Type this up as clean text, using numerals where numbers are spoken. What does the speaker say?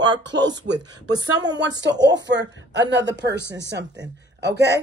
Are close with, but someone wants to offer another person something, okay?